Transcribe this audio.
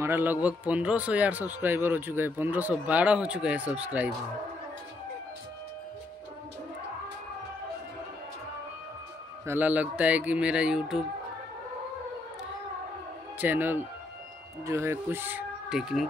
हमारा लगभग 1500 यार सब्सक्राइबर हो चुका है, 1512 हो चुका है सब्सक्राइबर। साला लगता है कि मेरा यूट्यूब चैनल जो है कुछ टेक्निक।